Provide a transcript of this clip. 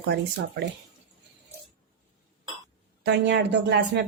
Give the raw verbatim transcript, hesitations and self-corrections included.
કરીશું આપણે. તો અહીંયા અડધો ગ્લાસ મેં.